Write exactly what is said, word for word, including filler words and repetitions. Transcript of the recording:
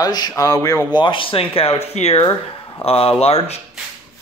Uh, we have a wash sink out here, uh, large.